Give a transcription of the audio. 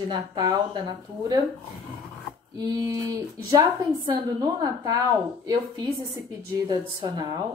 De Natal da Natura. E já pensando no Natal, eu fiz esse pedido adicional.